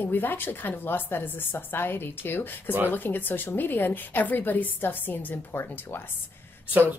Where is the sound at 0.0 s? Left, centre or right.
Left.